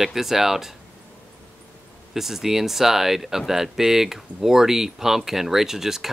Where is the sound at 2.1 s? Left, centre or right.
Centre.